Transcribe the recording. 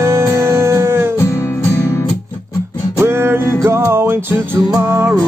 Where you going to tomorrow?